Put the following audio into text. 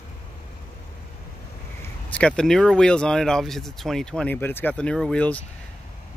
It's got the newer wheels on it. Obviously it's a 2020, but it's got the newer wheels.